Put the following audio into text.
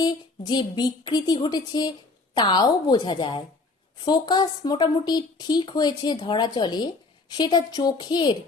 যে বিকৃতি ঘটেছে তাও বোঝা যায়। ফোকাস মোটামুটি ঠিক হয়েছে ধরা চলে, সেটা চোখের।